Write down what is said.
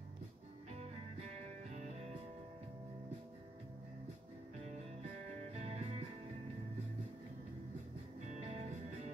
(no speech)